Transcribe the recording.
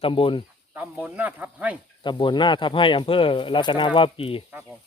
ตำบล ตำบลหน้าทับให้ ตำบลหน้าทับให้อำเภอรัตนวาปี ครับผม